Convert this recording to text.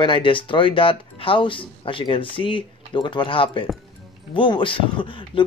When I destroyed that house, as you can see, look at what happened. Boom! So look.